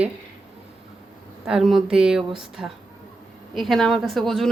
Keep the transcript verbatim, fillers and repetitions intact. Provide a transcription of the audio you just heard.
তার মধ্যে এই অবস্থা। এখানে আমার কাছে ওজন।